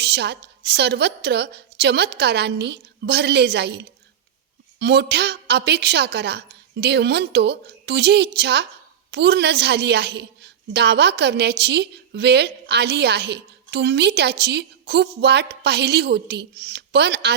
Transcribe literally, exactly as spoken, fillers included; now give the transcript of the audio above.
आयुष्यात सर्वत्र चमत्कारांनी भरले जाईल. मोठ्या अपेक्षा करा. देव म्हणतो, तुझी इच्छा पूर्ण झाली आहे. दावा करण्याची वेळ आली आहे. तुम्ही त्याची खूप वाट पाहिली होती, पण.